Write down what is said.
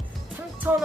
3,000.